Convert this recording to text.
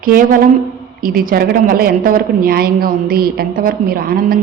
కేవలం ఇది జరగడం వల్ల ఎంతవరకు న్యాయంగా ఉంది, ఎంతవరకు మీరు ఆనందంగా